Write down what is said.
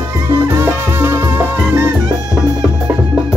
(no speech)